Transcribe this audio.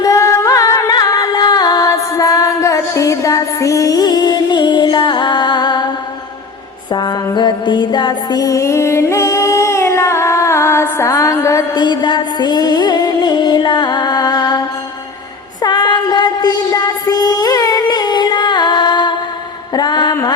सांगती दासिनीला, सांगती दासिनीला, सांगती दासिनीला, सांगती दासिनीला Rama.